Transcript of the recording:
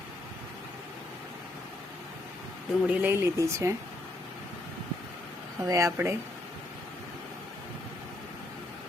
ડુંગળી લઈ લીધી છે. હવે આપણે